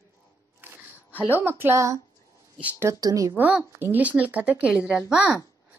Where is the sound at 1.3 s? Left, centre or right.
Right.